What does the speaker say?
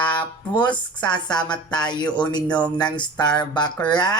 Tapos, sasama tayo uminom ng Starbucks.